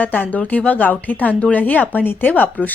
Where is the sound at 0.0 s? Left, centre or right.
Left.